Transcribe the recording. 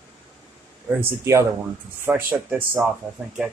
Or is it the other one? Because if I shut this off, I think that